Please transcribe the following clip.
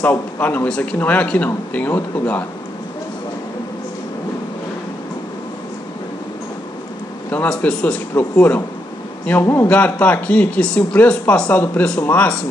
Ah, não, isso aqui não é aqui não, tem outro lugar. Então, nas pessoas que procuram, em algum lugar está aqui que se o preço passar do preço máximo,